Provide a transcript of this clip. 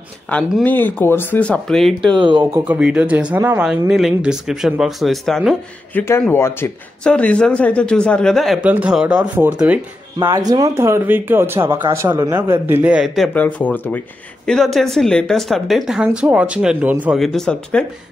అన్ని course separate ఒక్కొక్క video చేశాను, అవన్నీ లింక్ డిస్క్రిప్షన్ బాక్స్లో ఇస్తాను, you can watch it. So results అయితే చూసారు కదా, April 3rd or 4th week, maximum third week వచ్చే అవకాశాలు ఉన్నాయి. ఒక డిలే అయితే April 4th week. ఇది వచ్చేసి latest update. Thanks for watching and don't forget to subscribe.